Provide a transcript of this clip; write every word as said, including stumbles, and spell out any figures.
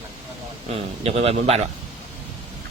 อืม ยกไปไว้บนบ้านวะ